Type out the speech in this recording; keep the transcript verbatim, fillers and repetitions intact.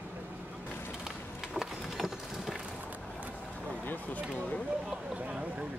Hey, dit is voor spul, hoor. We zijn ook hele